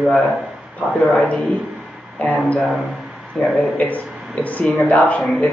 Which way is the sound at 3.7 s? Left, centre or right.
Left.